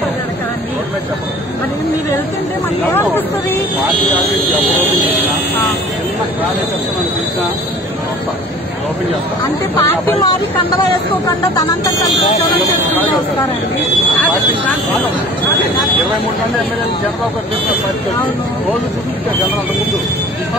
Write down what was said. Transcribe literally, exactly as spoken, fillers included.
కదండి. మరి మీరు వెళ్తుంటే మనకి ఏమనిపిస్తుంది? పార్టీ ఆఫీస్ ఎవరు ఓపెన్ చేసినా, చిన్న కార్యకర్తలను పిలిచినా వస్తా, ఓపెన్ చేస్తా. అంటే పార్టీ మారి కండవా వేసుకోకుండా తనంతా తను ప్రచారం చేసుకుంటూ వస్తారండి. పార్టీ ఇరవై మూడు మంది ఎమ్మెల్యేలు చంద్రబాబు గారు చేసిన పార్టీ రోజు చూపించారు జనం అంతకుముందు.